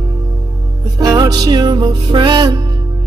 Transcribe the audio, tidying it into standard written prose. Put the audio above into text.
Without you, my friend.